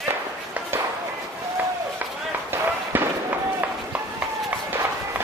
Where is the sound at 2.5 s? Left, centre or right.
Right.